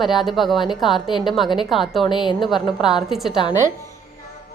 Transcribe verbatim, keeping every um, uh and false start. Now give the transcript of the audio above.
വരാതെ ഭഗവാനെ കാത്ത് എന്റെ മകനെ കാത്തോണേ എന്ന് പറഞ്ഞ് പ്രാർത്ഥിച്ചിട്ടാണ്.